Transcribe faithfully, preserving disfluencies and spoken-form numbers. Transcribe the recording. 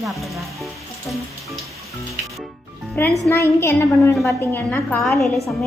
சாப்பிட்றேன். ஃப்ரெண்ட்ஸ், நான் இங்கே என்ன பண்ணுவேன்னு பார்த்தீங்கன்னா, காலையில் சமையல்.